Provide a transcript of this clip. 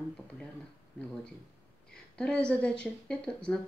Популярных мелодий. Вторая задача – это знакомство.